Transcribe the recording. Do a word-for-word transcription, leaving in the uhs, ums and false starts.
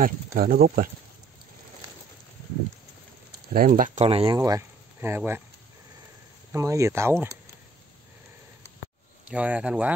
Rồi nó rút rồi. Để mình bắt con này nha các bạn. Nè các bạn. Nó mới vừa tẩu nè. Rồi thành quả.